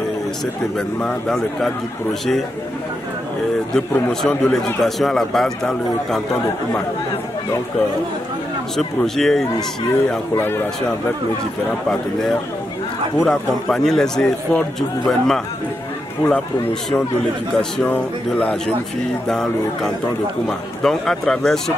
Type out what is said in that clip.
Cet événement dans le cadre du projet de promotion de l'éducation à la base dans le canton de Pouma. Donc, ce projet est initié en collaboration avec nos différents partenaires pour accompagner les efforts du gouvernement pour la promotion de l'éducation de la jeune fille dans le canton de Pouma. Donc, à travers ce